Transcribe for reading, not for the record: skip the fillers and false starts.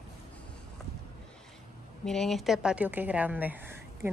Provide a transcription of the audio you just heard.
Miren este patio qué grande.